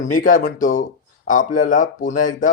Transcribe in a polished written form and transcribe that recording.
मी काय म्हणतो, आपल्याला पुन्हा एकदा.